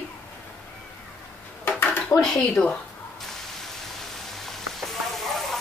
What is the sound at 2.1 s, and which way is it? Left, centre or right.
Speech, centre.